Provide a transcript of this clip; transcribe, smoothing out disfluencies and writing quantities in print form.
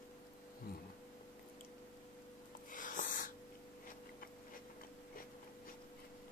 うん。